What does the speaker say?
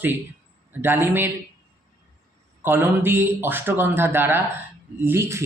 ডালিমের কলম দিয়ে অষ্টগন্ধা দ্বারা লিখে।